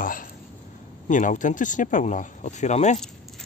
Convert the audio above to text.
Nie no, autentycznie pełna. Otwieramy.